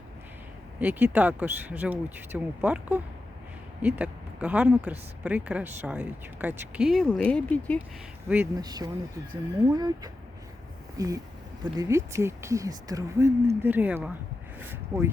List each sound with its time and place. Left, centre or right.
0.8 s speech: centre
8.3 s speech: centre
14.6 s a sound: centre